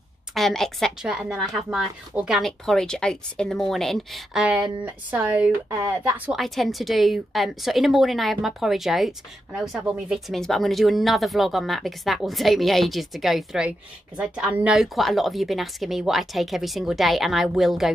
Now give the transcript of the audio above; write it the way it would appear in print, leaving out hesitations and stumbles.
Etc. And then I have my organic porridge oats in the morning. So that's what I tend to do. So in the morning I have my porridge oats, and I also have all my vitamins, but I'm going to do another vlog on that because that will take me ages to go through, because I know quite a lot of you have been asking me what I take every single day, and I will go